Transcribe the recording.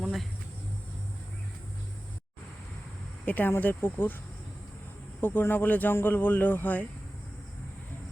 মনে হয়। এটা আমাদের পুকুর, পুকুর না বলে জঙ্গল বললেও হয়।